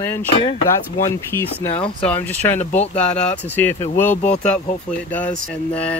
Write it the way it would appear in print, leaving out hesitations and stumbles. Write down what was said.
Flange here. That's one piece now. So I'm just trying to bolt that up to see if it will bolt up. Hopefully it does. And then